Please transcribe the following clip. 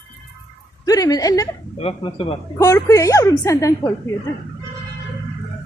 Dur Emin, elleme. Bak nasıl bakıyor. Korkuyor yavrum, senden korkuyor. Dur.